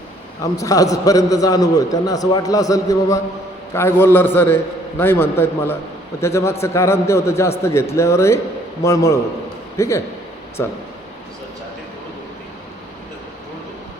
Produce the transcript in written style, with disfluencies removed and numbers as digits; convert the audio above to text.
आमचा आजपर्यंतचा अनुभव आहे. त्यांना असं वाटलं असेल की बाबा काय गोल्लर सर आहे, नाही म्हणतायत मला, पण त्याच्या मागचं कारण ते होतं, जास्त घेतल्यावरही मळमळ होतं. ठीक आहे, चला. सर, छातीत थोडं दुखते, इथं थोडं दुखते.